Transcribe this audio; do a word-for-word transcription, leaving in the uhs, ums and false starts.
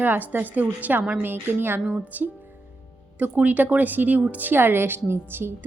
আস্তে আস্তে উঠছি, আমার মেয়েকে নিয়ে আমি উঠছি। তো কুড়িটা করে সিঁড়ি উঠছি আর রেস্ট নিচ্ছি। তো।